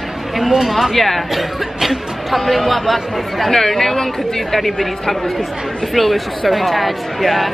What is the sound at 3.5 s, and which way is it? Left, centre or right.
A woman's voice, centre.